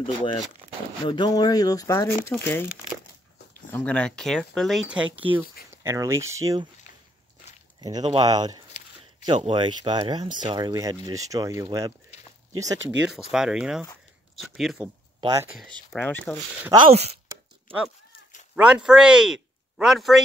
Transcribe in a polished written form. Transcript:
The web. No, don't worry, little spider. It's okay. I'm gonna carefully take you and release you into the wild. Don't worry, spider. I'm sorry we had to destroy your web. You're such a beautiful spider, you know? It's a beautiful black, brownish color. Oh! Oh! Run free! Run free!